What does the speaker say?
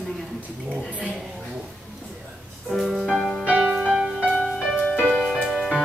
ながら聴いてください。